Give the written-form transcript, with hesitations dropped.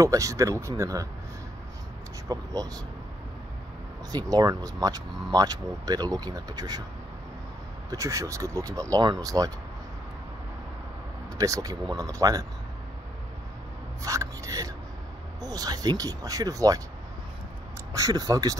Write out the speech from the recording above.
Thought that she's better looking than her. She probably was. I think Lauren was much, much more better looking than Patricia. Patricia was good looking, but Lauren was like the best looking woman on the planet. Fuck me dead. What was I thinking? I should have focused.